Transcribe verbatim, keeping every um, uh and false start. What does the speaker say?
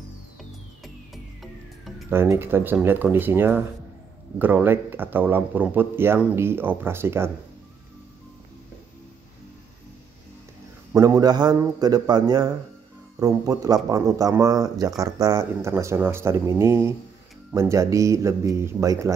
Nah, ini kita bisa melihat kondisinya grolek atau lampu rumput yang dioperasikan. Mudah-mudahan kedepannya rumput lapangan utama Jakarta International Stadium ini menjadi lebih baik lagi.